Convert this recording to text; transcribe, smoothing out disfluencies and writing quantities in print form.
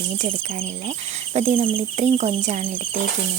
എടുക്കാനുള്ളത്. അപ്പോൾ ഇത് നമ്മൾ ഇത്രയും കൊഞ്ചാണ് എടുത്തേക്കുന്നത്.